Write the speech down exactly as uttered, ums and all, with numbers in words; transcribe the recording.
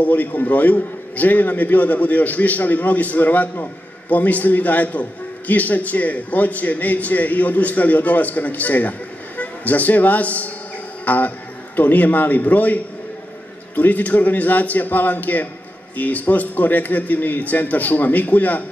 Ovolikom broju. Želja nam je bila da bude još više, ali mnogi su verovatno pomislili da eto, kiša će, hoće, neće i odustali od dolaska na Kiseljak. Za sve vas, a to nije mali broj, Turistička organizacija Palanke i Sportsko-rekreativni centar Šuma Mikulja.